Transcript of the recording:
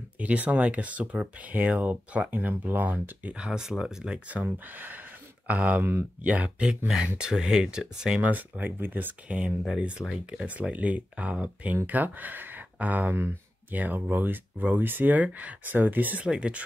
It isn't like a super pale platinum blonde. It has like some yeah, pigment to it, same as like with the skin that is like a slightly pinker, yeah, or rosier. So this is like the